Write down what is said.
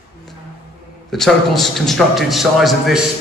The total constructed size of this